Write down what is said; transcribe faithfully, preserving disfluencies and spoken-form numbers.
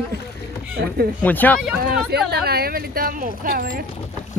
Muốn chọc. Sienta la Emily estaba mojada.